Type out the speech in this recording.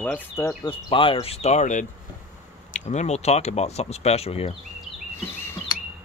Let's get this fire started, and then we'll talk about something special here.